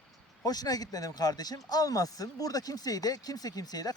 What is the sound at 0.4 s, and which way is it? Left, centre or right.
Speech, left.